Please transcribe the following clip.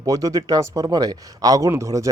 বৈদ্যুতিক ট্রান্সফরমারে আগুন ধরে যায়।